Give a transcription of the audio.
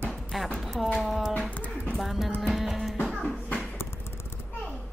Apple, banana.